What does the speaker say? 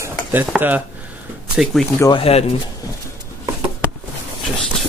That I think we can go ahead and just